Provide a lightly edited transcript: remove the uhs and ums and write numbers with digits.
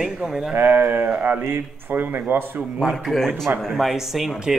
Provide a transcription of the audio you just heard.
Sem combinar. Ali foi um negócio muito, muito marcante. Mas sem querer.